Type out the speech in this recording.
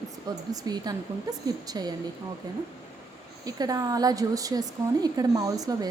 వద్దు స్వీట్ అనుకుంటే స్కిప్ చేయండి, ఓకేనా. ఇక్కడ అలా జ్యూస్ చేసుకొని ఇక్కడ మౌల్స్లో.